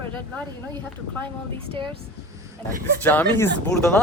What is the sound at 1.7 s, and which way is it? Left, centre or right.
Speech, centre.